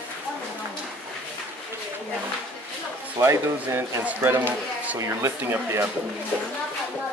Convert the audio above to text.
Slide those in and spread them so you're lifting up the abdomen.